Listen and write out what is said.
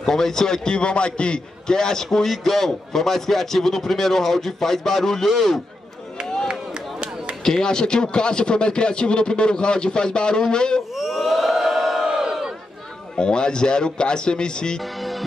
Começou aqui, vamos aqui. Quem acha que o Igão foi mais criativo no primeiro round, faz barulho. Quem acha que o Cássio foi mais criativo no primeiro round, faz barulho. 1 a 0 Cássio MC.